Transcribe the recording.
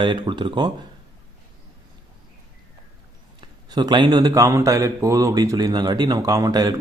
Toilet கொடுத்துருக்கோம். So client வந்து common toilet போதும் அப்படின்னு சொல்லியிருந்தாங்காட்டி நம்ம காமன் டாய்லெட்.